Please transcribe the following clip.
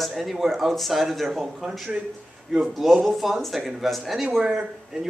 Anywhere outside of their home country. You have global funds that can invest anywhere, and you